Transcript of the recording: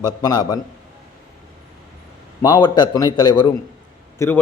பத்மநாபன், மாவட்ட துணைத் தலைவரும்.